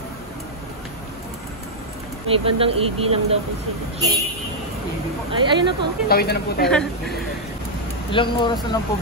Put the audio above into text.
May bandang EB lang daw po sila. Ay, ayun na po. Okay. Tawid na lang po tayo. Ilang oras na lang po.